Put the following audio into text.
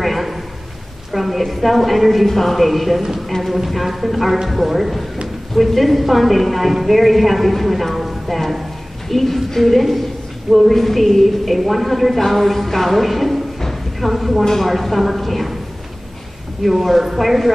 Grant from the Xcel Energy Foundation and the Wisconsin Arts Board. With this funding, I'm very happy to announce that each student will receive a $100 scholarship to come to one of our summer camps. Your choir